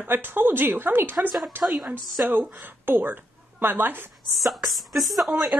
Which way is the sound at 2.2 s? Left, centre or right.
Right.